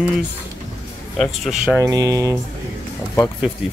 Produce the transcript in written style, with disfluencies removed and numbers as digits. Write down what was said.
Extra shiny, $1.50.